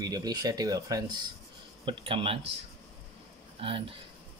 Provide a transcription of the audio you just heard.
Video, please share to your friends, put comments, and.